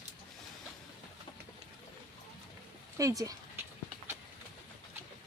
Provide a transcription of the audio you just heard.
এই যে।